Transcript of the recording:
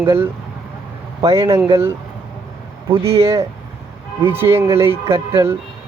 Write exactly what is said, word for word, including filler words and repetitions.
பயணங்கள், புதிய விஷயங்களை கற்றல்.